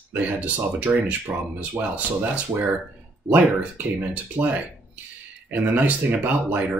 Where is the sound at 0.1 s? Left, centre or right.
Right.